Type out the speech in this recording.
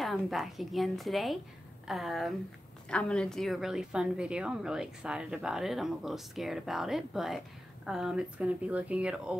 I'm back again today. I'm going to do a really fun video. I'm really excited about it. I'm a little scared about it, but it's going to be looking at old